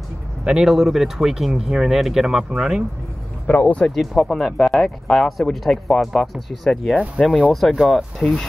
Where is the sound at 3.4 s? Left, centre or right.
Left.